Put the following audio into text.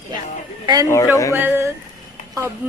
Yeah. And RM. Roel of.